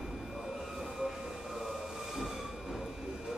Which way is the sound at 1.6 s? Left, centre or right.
Centre.